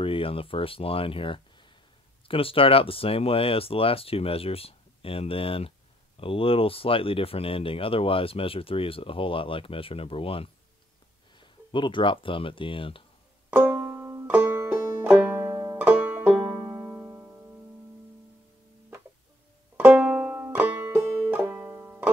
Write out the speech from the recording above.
On the first line here. It's going to start out the same way as the last two measures, and then a little slightly different ending. Otherwise, measure 3 is a whole lot like measure number 1. Little drop thumb at the end.